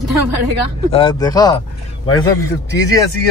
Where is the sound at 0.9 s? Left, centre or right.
Centre.